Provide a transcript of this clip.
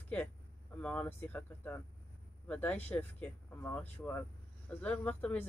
אבכה, אמר הנסיך הקטן. ודאי שאבכה, אמר השועל. אז לא הרווחת מזה.